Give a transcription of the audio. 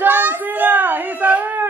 John Cena! He's a